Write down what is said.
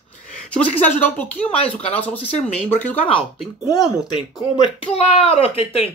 Se você quiser ajudar um pouquinho mais o canal, é só você ser membro aqui do canal. Tem como? Tem como? É claro que tem.